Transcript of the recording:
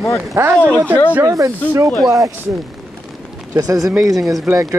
Hazard with the German suplex. Just as amazing as Black